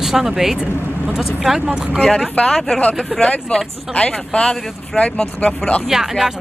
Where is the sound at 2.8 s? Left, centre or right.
Left.